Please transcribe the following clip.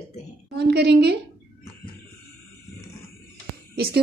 हैं। ऑन करेंगे। इसके।